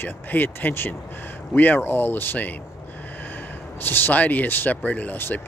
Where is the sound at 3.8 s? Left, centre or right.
Left.